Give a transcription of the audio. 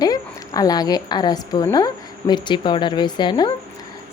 అలాగే అర స్పూను మిర్చి పౌడర్ వేసాను.